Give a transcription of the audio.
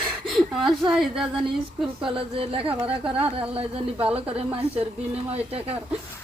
আমার শাহিদা জানি স্কুল কলেজে লেখাপড়া করা, আর আল্লাহ জানি ভালো করে মানুষের বিনিময় টাকার।